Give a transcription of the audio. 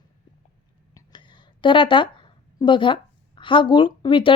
तर आता बघा, हा गूळ वितळ.